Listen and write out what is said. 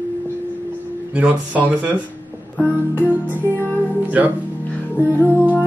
You know what song this is? Yep.